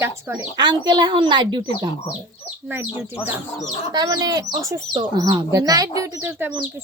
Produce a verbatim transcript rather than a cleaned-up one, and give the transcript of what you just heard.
কাজ করে? আঙ্কেল এখন নাইট ডিউটির কাম করে। নাইট ডিউটি কাজ, তার মানে অসুস্থ। হ্যাঁ, বেকার। নাইট ডিউটিতে তেমন কিছু।